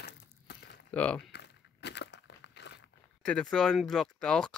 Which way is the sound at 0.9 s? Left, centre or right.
Centre.